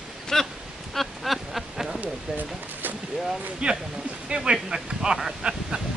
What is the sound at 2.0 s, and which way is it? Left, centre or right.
Speech, right.